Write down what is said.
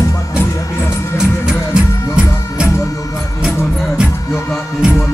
But baby, I celebrate. You got the whole, you got the whole, you got the whole.